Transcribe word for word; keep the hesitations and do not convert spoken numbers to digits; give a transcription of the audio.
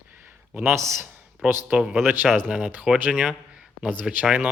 В нас просто величезне надходження надзвичайно.